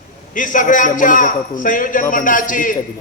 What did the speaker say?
ही सगळ्या आपल्या आमच्या मनोगतातून संयोजन मंडळाची. बाबांना शुभेच्छा दिल्या.